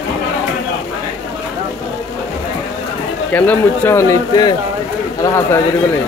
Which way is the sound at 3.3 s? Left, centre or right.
Centre.